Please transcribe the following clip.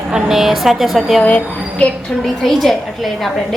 અને સાથે સાથે હવે કેક ઠંડી થઈ જાય એટલે એને આપણે.